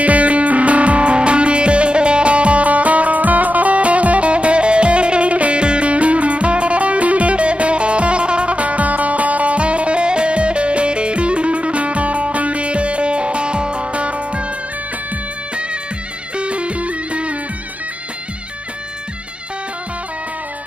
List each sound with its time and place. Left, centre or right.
0.0 s music: right
16.3 s music: right